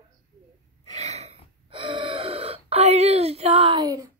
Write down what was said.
I just died.